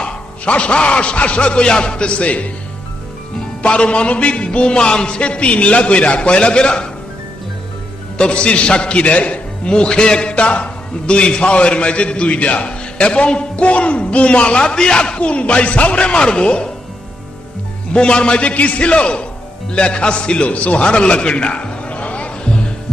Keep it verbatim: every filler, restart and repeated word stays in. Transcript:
শাসা শাসা কই আসতেছে। পারমাণবিক বোমা আনছে তিন লাখ কইরা, কয় লাখ কইরা? তফসির সাক্ষী দেয়, মুখে একটা, দুই ফাওয়ের মাঝে দুইটা। এবং কোন বোমালা দিয়া কোন বাইসাউরে মারবো, বোমার মাঝে কি ছিল? লেখা ছিল। সুবহানাল্লাহ কইনা।